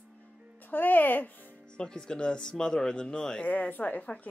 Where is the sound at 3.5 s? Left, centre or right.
Left.